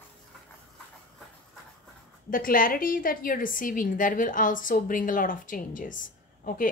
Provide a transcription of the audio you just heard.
The clarity that you're receiving, that will also bring a lot of changes. Okay.